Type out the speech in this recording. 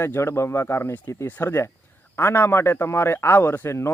જળબંબાકારની સ્થિતિ સર્જાય. આના માટે તમારે આ વર્ષે નો